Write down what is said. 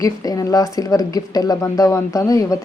Gift ಏನೆಲ್ಲ silver gift ಎಲ್ಲ ಬಂದವು ಅಂತಂದು ಇವತ್ತು.